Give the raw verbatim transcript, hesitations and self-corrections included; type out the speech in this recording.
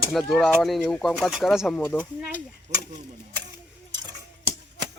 અને જોર આવવાની ને એવું કામકાજ કરે છે મો તો.